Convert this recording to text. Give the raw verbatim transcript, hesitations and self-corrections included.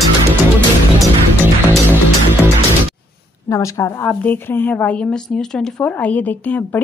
नमस्कार, आप देख रहे हैं Y M S news twenty four. आइए देखते हैं बड़ी।